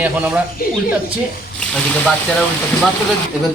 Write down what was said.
এখন আমরা উল্টাচ্ছি, ওইদিকে বাচ্চারা উল্টাচ্ছে, বাচ্চাদের এবার।